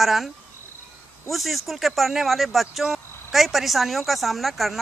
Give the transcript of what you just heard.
कारण उस स्कूल के पढ़ने वाले बच्चों कई परेशानियों का सामना करना।